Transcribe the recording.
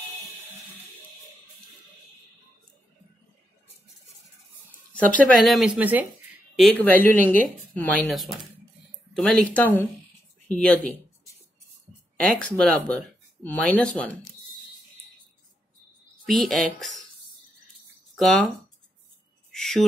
सबसे पहले हम इसमें से एक वैल्यू लेंगे -1। तो मैं लिखता हूं यदि x बराबर -1 px का